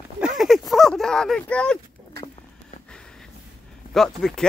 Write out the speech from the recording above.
He fell down again. Got to be careful.